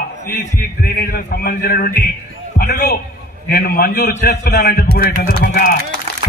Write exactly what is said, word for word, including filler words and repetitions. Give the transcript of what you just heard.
CC డ్రైనేజీలకు సంబంధించినటువంటి పనులు నేను మంజూరు చేస్తున్నానని చెప్పి కూడా ఈ సందర్భంగా.